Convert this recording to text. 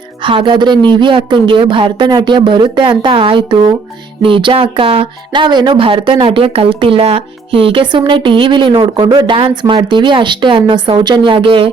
ಹಾಗಾದ್ರೆ ನೀವೇ ಅಕ್ಕಂಗೆ ಭರತನಾಟ್ಯ ಬರುತ್ತೆ ಅಂತ ಆಯ್ತು. ನಿಜ ಅಕ್ಕ, ನಾವೇನು ಭರತನಾಟ್ಯ ಕಲ್ತಿಲ್ಲ, ಹೀಗೆ ಸುಮ್ಮನೆ ಟಿವಿಲಿ ನೋಡ್ಕೊಂಡು ಡ್ಯಾನ್ಸ್ ಮಾಡ್ತೀವಿ ಅಷ್ಟೇ ಅನ್ನೋ ಸೌಜನ್ಯಾಗೆ.